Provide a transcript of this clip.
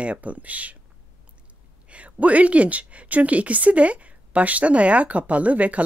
Yapılmış. Bu ilginç çünkü ikisi de baştan ayağa kapalı ve